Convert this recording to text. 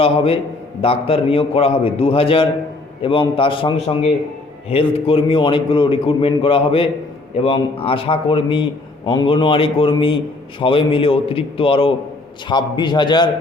হবে, ডাক্তার নিয়োগ করা হবে 2000 এবং তার সঙ্গে সঙ্গে হেলথ কর্মীও অনেকগুলো রিক্রুটমেন্ট করা হবে এবং আশাকর্মী, অঙ্গনওয়াড়ি কর্মী সবাই মিলে অতিরিক্ত আরও 26,000।